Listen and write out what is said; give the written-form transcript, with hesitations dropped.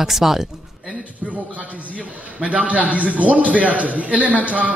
Bundestagswahl. Entbürokratisierung. Meine Damen und Herren, diese Grundwerte, die elementaren.